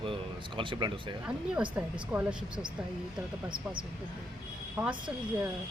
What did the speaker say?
Scholarship లాంటివి వస్తాయా? అన్నీ వస్తాయండి. స్కాలర్షిప్స్ వస్తాయి, తర్వాత బస్ పాస్ ఉంటుంది, హాస్టల్.